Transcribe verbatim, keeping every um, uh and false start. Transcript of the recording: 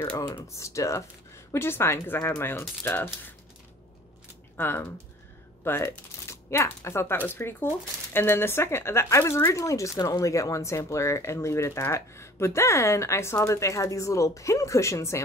Your own stuff, which is fine because I have my own stuff. Um, but yeah, I thought that was pretty cool. And then the second, that I was originally just gonna only get one sampler and leave it at that. But then I saw that they had these little pincushion